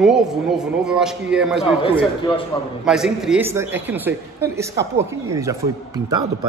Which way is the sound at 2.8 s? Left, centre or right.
Centre.